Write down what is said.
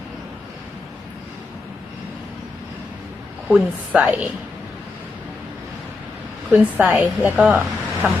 คุณใส่ คุณใส่แล้วก็ทำ